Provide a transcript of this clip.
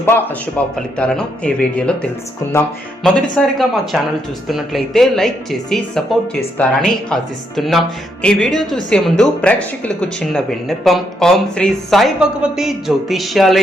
శుభ అశుభ ఫలితాలను ఈ వీడియోలో తెలుసుకుందాం. మొదటిసారిగా మా ఛానల్ చూస్తున్నట్లయితే లైక్ చేసి సపోర్ట్ చేస్తారని ఆశిస్తున్నాం. ఈ వీడియో చూసే ముందు ప్రేక్షకులకు చిన్న విన్నపం. ఓం శ్రీ సాయి భగవతి జ్యోతిష్యాలయం.